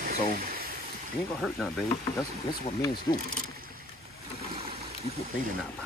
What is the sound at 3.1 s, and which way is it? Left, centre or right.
Speech, centre.